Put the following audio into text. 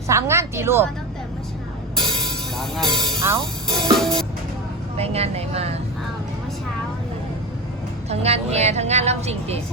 สามงานตีลูก ตั้งแต่เมื่อเช้า สามงาน เอาไปงานไหนมา เมื่อเช้าเลย ทั้งงานแฮทั้งงานรับจริงติ